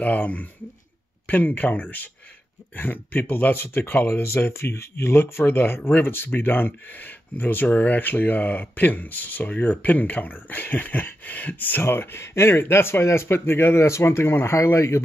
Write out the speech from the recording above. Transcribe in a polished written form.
Pin counters. People, that's what they call it, is if you look for the rivets to be done, those are actually pins. So you're a pin counter. So anyway, that's why that's putting together. That's one thing I want to highlight. You'll